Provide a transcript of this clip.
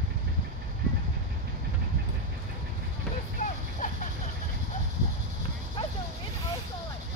Because the wind also like.